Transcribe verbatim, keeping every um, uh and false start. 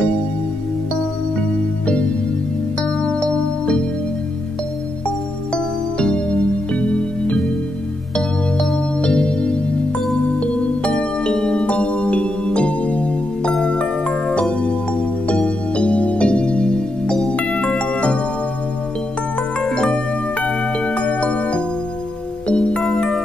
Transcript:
(no speech)